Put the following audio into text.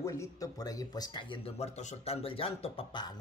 Abuelito por allí pues cayendo muerto, soltando el llanto, papá.